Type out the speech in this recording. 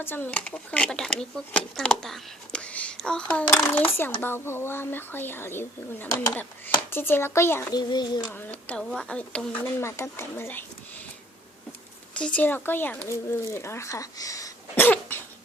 ก็จะมีพวกเครื่องประดับมีพวกกิ๊บต่างๆโอเควันนี้เสียงเบาเพราะว่าไม่ค่อยอยากรีวิวนะมันแบบจริงๆแล้วก็อยากรีวิวอยู่หรอกนะแต่ว่าเอาตรงนี้มันมาตั้งแต่เมื่อไหร่ จริงๆเราก็อยากรีวิวอยู่แล้วนะคะ